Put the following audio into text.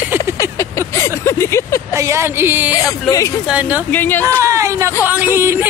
Ayan, i-upload mo sa ano. Ganyan. Ay, naku, ang init.